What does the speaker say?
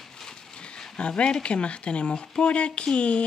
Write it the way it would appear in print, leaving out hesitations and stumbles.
A ver qué más tenemos por aquí.